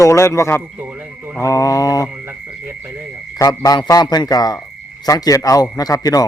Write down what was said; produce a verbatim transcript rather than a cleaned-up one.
ตเล่นบ่ครับ ทุกตัวเลยตัวน้อย อ๋อ ต้องรักเลียดไปเลยครับ ครับบางฟาร์มเพิ่นก็สังเกตเอานะครับ พี่น้อง